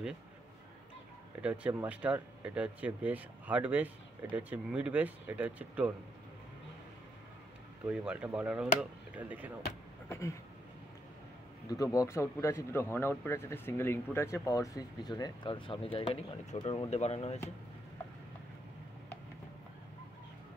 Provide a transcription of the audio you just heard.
এটা হচ্ছে মাস্টার, এটা হচ্ছে base, hard base, এটা হচ্ছে মিড বেস, এটা হচ্ছে টোন। তো এই মালটা বানানো হলো, এটা দেখে নাও। দুটো বক্স আউটপুট আছে, দুটো হর্ন আউটপুট আছে, একটা সিঙ্গেল ইনপুট আছে, পাওয়ার সুইচ পিছনে, কারণ সামনে জায়গা নেই, অনেক ছোটোর মধ্যে বানানো হয়েছে।